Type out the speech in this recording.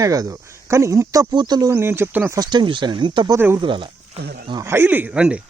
కాదు, కానీ ఇంత పూతలు నేను చెప్తున్నాను, ఫస్ట్ టైం చూసాను. ఇంత పూతలు ఎవరికి రాలా. హైలీ రండి.